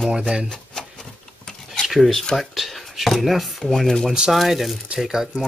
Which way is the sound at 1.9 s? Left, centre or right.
Centre.